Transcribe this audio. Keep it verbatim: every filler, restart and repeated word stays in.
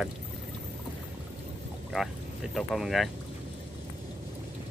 Rồi tiếp tục thôi mọi người.